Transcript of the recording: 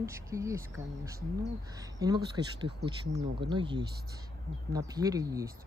Есть, конечно, но я не могу сказать, что их очень много, но есть. На Пьере есть.